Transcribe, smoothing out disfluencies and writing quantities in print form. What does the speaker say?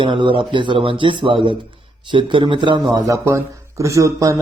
चॅनलवर आपले सर्वांचे स्वागत. शेतकरी मित्रांनो, आज आपण कृषी उत्पन्न.